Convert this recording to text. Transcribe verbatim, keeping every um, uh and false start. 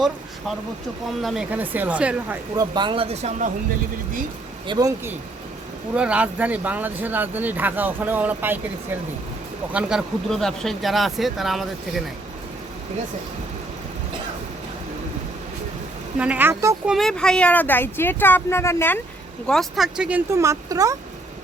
সর্বোচ্চ কম দামে এখানে সেল হয়। সেল হয়। পুরো বাংলাদেশে আমরা হোম ডেলিভারি দিই এবং কি পুরো রাজধানী, বাংলাদেশের রাজধানী ঢাকা, ওখানেও আমরা পাইকারি সেল দিই। ওখানকার ক্ষুদ্র ব্যবসায়িক যারা আছে তারা আমাদের থেকে নেয়, ঠিক আছে? মানে এত কমে ভাইয়ারা দেয়, যেটা আপনারা নেন গজ থাকছে কিন্তু মাত্র।